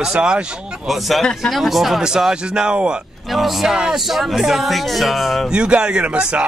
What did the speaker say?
Massage? What's that? No You going for massages now or what? No massage. I don't think so. You gotta get a massage.